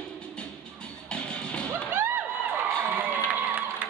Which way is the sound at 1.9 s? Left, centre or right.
Right.